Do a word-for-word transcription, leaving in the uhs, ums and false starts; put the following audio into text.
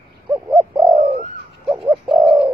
(no speech)